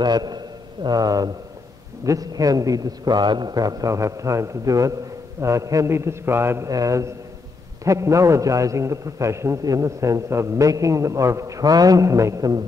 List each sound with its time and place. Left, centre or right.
0.0 s a man's voice: right
0.8 s a man's voice: right
6.7 s a man's voice: right
9.6 s a man's voice: right